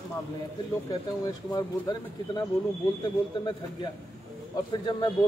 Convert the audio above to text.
मामले हैं। फिर लोग कहते हैं उमेश कुमार बोलता है, मैं कितना बोलूँ, बोलते बोलते मैं थक गया। और फिर जब मैं बोल